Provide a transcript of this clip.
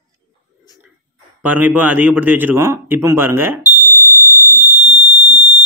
பாருங்கள், இப்போ அதிகப்படுத்தி வச்சுருக்கோம். இப்போ பாருங்கள்.